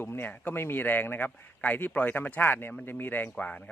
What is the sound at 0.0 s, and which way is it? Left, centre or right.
Speech, left.